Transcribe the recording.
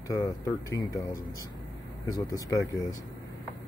To 13 thousandths is what the spec is.